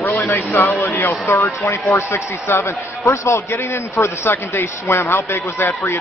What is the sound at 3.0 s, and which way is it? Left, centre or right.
A man's voice, left.